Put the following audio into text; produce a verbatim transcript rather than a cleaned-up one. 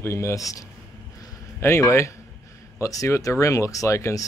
Be missed. Anyway, let's see what the rim looks like inside.